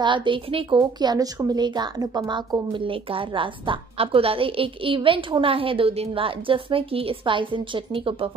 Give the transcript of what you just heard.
देखने को कि अनुज को मिलेगा अनुपमा को मिलने का रास्ता। आपको बता दें एक इवेंट होना है 2 दिन बाद, जिसमें कि स्पाइस एंड चटनी को परफॉर्म।